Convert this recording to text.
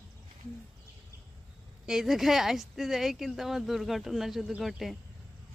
এই জায়গায় আসতে যাই কিন্তু আমার দুর্ঘটনা শুধু ঘটে।